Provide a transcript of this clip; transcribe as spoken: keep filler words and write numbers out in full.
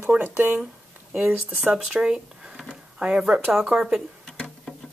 Important thing is the substrate. I have reptile carpet.